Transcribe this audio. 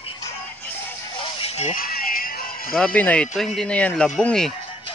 Oh, grabe na ito, hindi na yan labong eh.